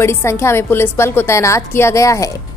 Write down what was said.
बड़ी संख्या में पुलिस बल को तैनात किया गया है।